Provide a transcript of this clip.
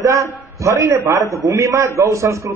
ફરીને ભારત ભૂમિમાં ગૌ સંસ્કૃતિ.